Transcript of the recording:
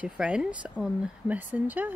To friends on Messenger.